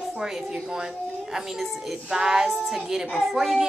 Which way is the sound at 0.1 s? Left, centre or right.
Centre.